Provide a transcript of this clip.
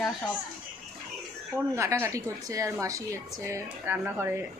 সব ফোন ঘাটাঘাটি করছে, আর মাসি হচ্ছে রান্নাঘরে।